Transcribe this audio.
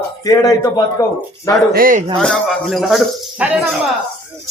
తేడైతే బతకవు. నడు నడు. సరేనమ్మా.